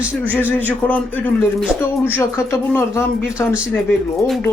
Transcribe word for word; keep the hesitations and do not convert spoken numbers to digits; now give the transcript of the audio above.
Ücretsiz verecek olan ödüllerimiz de olacak. Hatta bunlardan bir tanesi ne belli oldu.